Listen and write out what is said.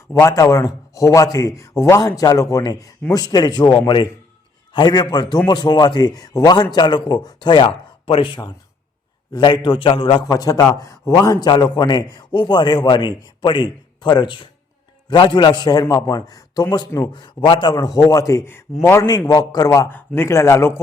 વાતાવરણ હોવાથી વાહન ચાલકોને મુશ્કેલી જોવા મળી. હાઈવે પર ધુમ્મસ હોવાથી વાહન ચાલકો થયા પરેશાન. લાઇટો ચાલુ રાખવા છતાં વાહન ચાલકોને ઊભા રહેવાની પડી ફરજ. રાજુલા શહેરમાં પણ ધુમ્મસનું વાતાવરણ હોવાથી મોર્નિંગ વોક કરવા નીકળેલા લોકો.